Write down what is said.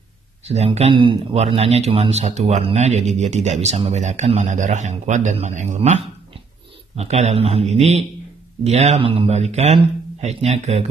Sedangkan warnanya cuma satu warna, jadi dia tidak bisa membedakan mana darah yang kuat dan mana yang lemah. Maka dalam hal ini dia mengembalikan haidnya ke